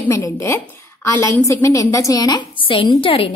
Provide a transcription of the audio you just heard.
Segment ഉണ്ട്. ആ line segment എന്താ ചെയ്യണേ? സെന്ററിനെ.